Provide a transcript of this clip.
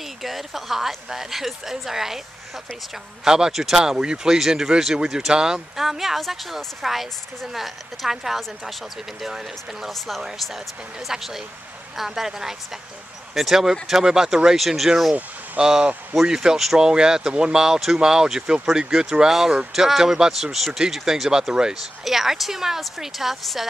Good. It felt hot, but it was all right. Felt pretty strong. How about your time? Were you pleased individually with your time? Yeah, I was actually a little surprised because in the time trials and thresholds we've been doing, it's been a little slower, so it was actually better than I expected. And tell me about the race in general, where you felt strong at, the 1 mile, 2 miles, you feel pretty good throughout, or tell me about some strategic things about the race. Yeah, our 2 mile is pretty tough, so